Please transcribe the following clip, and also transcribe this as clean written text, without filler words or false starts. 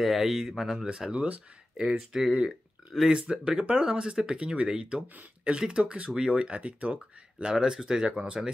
Ahí mandándoles saludos. Les preparo nada más este pequeño videíto. El TikTok que subí hoy a TikTok, la verdad es que ustedes ya conocen la